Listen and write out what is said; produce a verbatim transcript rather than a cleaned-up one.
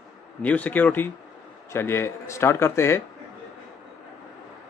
New security. चलिए start करते हैं।